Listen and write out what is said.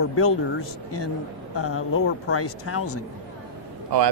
Builders in lower priced housing. Oh,